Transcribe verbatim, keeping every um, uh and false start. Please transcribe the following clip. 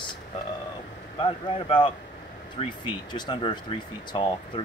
Uh, about right about three feet, just under three feet tall, thirty.